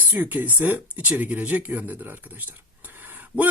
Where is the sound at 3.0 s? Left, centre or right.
Right.